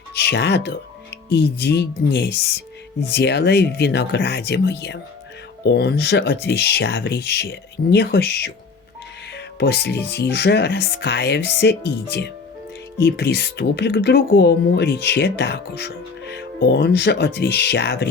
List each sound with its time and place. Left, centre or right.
0.2 s speech: left
13.0 s speech: left